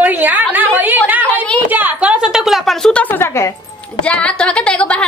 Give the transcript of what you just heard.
यहाँ ना होई, ना होई पूजा करो सते कुल अपन सुता सजा के। जा तोहके त एगो।